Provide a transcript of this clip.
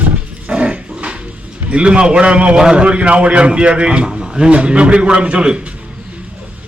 இல்லுமா, ஓடாம ஓடுற வரைக்கும் நான் ஓடியாட முடியாது. ஆமாம் ஆமாம். இப்போ எப்படி இருக்கு உடம்பு சொல்லு.